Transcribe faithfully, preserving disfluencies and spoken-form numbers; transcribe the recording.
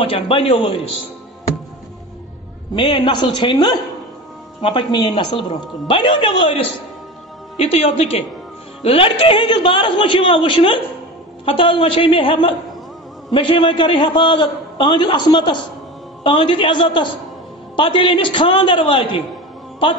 سونٛچان بنیو وٲرِث، میٲنۍ نسل ژھیٚنۍ نہٕ، وۄنۍ پکہِ میٲنۍ نسل برونٛٹھ کُن، بنیو مےٚ وٲرِث۔ یُتُے یوت نہٕ کینٛہہ، لڑکی ہٕنٛدِس بارس منٛز چھِ یِوان وٕچھنہٕ، ہتہٕ حظ وۄنۍ چھے مےٚ ہٮ۪مت، مےٚ چھے وۄنۍ کَرٕنۍ حفاظت أہنٛدِس عصمتس، أہنٛدِس عزتس۔ پتہٕ ییٚلہِ أمِس خانٛدر واتہِ، پتہٕ۔